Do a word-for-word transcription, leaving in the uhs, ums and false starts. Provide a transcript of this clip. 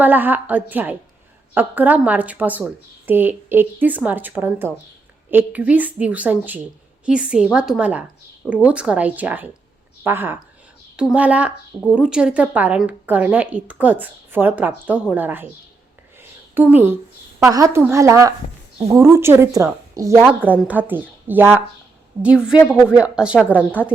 तुम्हाला हा अध्याय अकरा मार्चपासून ते एकतीस मार्चपर्यंत एकवीस दिवसांची ही सेवा तुम्हाला रोज करायची आहे. पहा, तुम्हाला गुरुचरित्र पारायण करण्या इतकंच फळ प्राप्त होणार आहे. तुम्ही पहा, तुम्हाला गुरुचरित्र या ग्रंथातील, या दिव्य भव्य अशा ग्रंथातील.